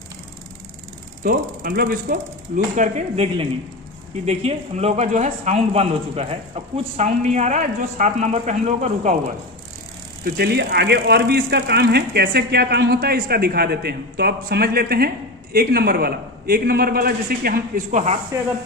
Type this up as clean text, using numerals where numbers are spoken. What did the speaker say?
तो हम लोग इसको लूज करके देख लेंगे कि देखिए हम लोगों का जो है साउंड बंद हो चुका है, अब कुछ साउंड नहीं आ रहा है जो 7 नंबर पे हम लोगों का रुका हुआ है। तो चलिए आगे और भी इसका काम है, कैसे क्या काम होता है इसका दिखा देते हैं। तो आप समझ लेते हैं एक नंबर वाला जैसे कि हम इसको हाथ से अगर